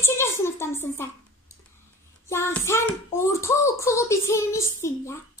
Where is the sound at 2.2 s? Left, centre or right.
Centre.